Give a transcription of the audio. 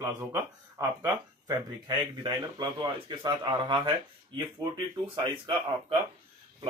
Palazzo का आपका fabric है। एक डिजाइनर प्लाजो इसके साथ आ रहा है। ये 42 साइज का आपका।